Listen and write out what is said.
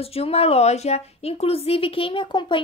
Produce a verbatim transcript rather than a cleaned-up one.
De uma loja, inclusive quem me acompanha